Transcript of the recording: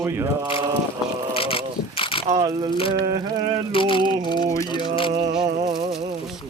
Alleluja.